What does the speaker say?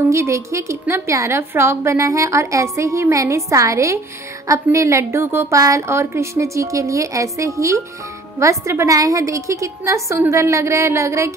देखिए कितना प्यारा फ्रॉक बना है। और ऐसे ही मैंने सारे अपने लड्डू गोपाल और कृष्ण जी के लिए ऐसे ही वस्त्र बनाए हैं। देखिए कितना सुंदर लग रहा है, लग रहा है।